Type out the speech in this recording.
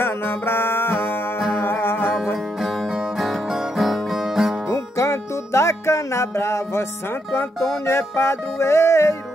Cana Brava. No canto da Cana Brava, Santo Antônio é padroeiro.